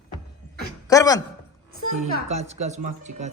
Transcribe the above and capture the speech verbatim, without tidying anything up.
कर बंद. काच काच मागची काच.